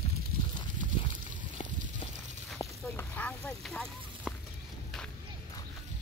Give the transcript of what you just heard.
ទៅខាងវិញខាង។